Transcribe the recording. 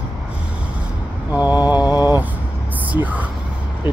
Цих.